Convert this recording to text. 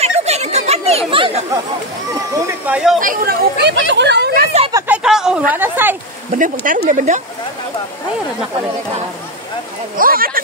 Ngunit tayo. Say una okay pa una-una say pagkay kaon wala say. Banda pagtarong na banda. Ay ra na ko lagi. Oh, ato.